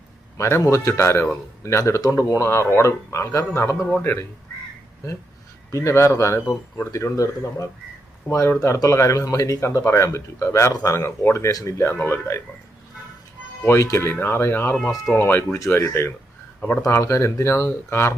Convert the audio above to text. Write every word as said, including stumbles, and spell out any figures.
മരം മുറിച്ചിട്ടാരോ വന്നു, പിന്നെ അത് എടുത്തോണ്ട് പോകണം. ആ റോഡ് ആൾക്കാർക്ക് നടന്നു പോകണ്ടേടേ. ഏ പിന്നെ വേറെ സാധനം, ഇപ്പം ഇവിടെ തിരുവനന്തപുരത്ത് നമ്മളെ കുമാരപുരത്ത് അടുത്തുള്ള കാര്യങ്ങൾ നമ്മൾ ഇനി കണ്ട് പറയാൻ പറ്റൂ. വേറെ സാധനങ്ങൾ കോർഡിനേഷൻ ഇല്ല എന്നുള്ളൊരു കാര്യം പറഞ്ഞു. കോയിക്കല്ലിന് ആറ് ആറ് മാസത്തോളമായി കുഴിച്ചു വാരിയിട്ടേക്കണ്. അവിടുത്തെ ആൾക്കാർ എന്തിനാണ് കാരണം?